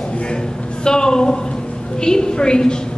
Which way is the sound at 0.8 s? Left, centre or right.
Centre.